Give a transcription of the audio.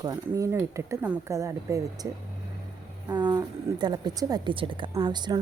മീനും ഇട്ടിട്ട് നമുക്കത് അടുപ്പേ വെച്ച് തിളപ്പിച്ച് വറ്റിച്ചെടുക്കാം. ആവശ്യത്തിനുള്ള.